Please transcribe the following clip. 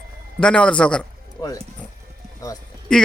ಧನ್ಯವಾದ ಸಾವುಕಾರ. ಒಳ್ಳೆ, ನಮಸ್ತೆ. ಈಗ.